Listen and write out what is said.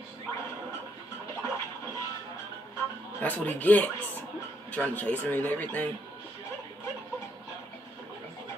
That's what he gets. Trying to chase me and everything.